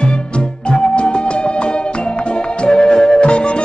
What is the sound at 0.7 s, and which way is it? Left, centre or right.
Music, left.